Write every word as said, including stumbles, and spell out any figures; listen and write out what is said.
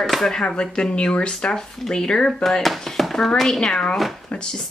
That have like the newer stuff later, but for right now, let's just